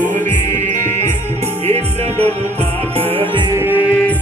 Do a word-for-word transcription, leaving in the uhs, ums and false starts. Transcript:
इंद्रधनु मागले.